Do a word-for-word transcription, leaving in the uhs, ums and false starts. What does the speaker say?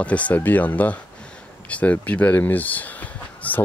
Domatesler bir yanda, işte biberimiz,